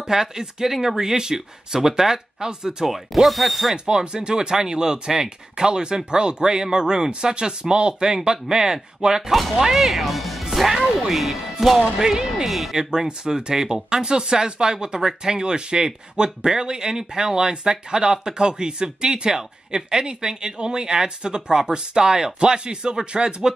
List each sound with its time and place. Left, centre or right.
0.0 s speech: centre
3.3 s speech: centre
3.7 s speech: centre
10.7 s music: centre
11.8 s speech: centre
12.4 s speech: centre
12.7 s speech: centre